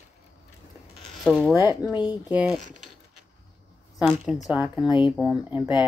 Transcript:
So let me get something so I can label them and bag.